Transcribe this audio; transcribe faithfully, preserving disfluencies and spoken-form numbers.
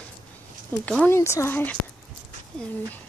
I'm going inside and.